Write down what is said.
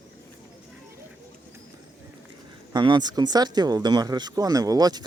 Анонс концертів, Володимир Гришко, не Володька.